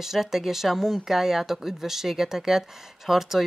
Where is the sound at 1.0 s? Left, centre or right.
Centre.